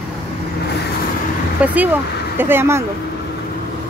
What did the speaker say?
Pues sí, vos, te está llamando.